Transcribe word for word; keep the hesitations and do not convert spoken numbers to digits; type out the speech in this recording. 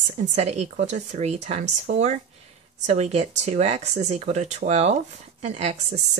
And set it equal to three times four. So we get two x is equal to twelve and x is